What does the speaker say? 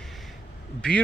Beautiful.